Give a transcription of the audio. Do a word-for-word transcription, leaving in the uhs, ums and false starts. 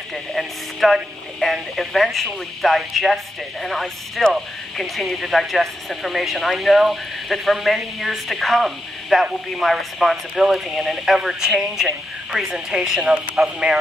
And studied and eventually digested, and I still continue to digest this information. I know that for many years to come, that will be my responsibility in an ever-changing presentation of, of Mary.